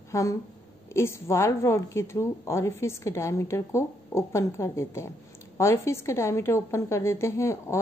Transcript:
हम इस valve rod के थ्रू ऑरिफिस के डायमीटर को ओपन कर देते हैं। ऑरिफिस का डायमीटर ओपन कर देते हैं।